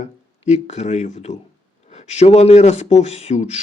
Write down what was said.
і кривду, що вони розповсюджують.